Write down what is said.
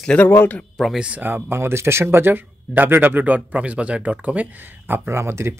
Leather world, promise Bangladesh fashion Bazar, www.promisebazaar.com আপনারা আমাদের এই